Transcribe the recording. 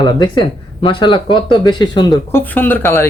Colour দেখছেন মাশাআল্লাহ কত বেশি সুন্দর, খুব সুন্দর কালার।